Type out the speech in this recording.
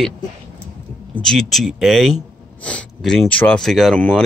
GTA, Green Traffic Automotive.